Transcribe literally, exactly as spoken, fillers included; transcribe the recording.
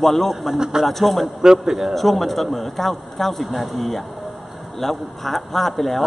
บอลโลกมันเวลาช่วงมัน เริ่มตึกอะ ช่วงมันเสมอเก้า เก้าสิบ นาทีอ่ะ แล้วพลาดพลาดไปแล้ว